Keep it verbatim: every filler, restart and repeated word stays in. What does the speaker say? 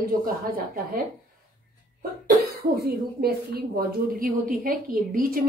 जो कहा जाता है उसी रूप में इसकी मौजूदगी होती है कि ये बीच में।